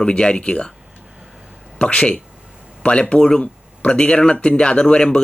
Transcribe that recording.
വിചാരിക്കുക. പക്ഷേ പലപ്പോഴും പ്രതികരണത്തിന്റെ അതിർവരമ്പ്.